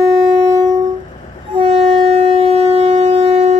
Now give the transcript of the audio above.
(no speech)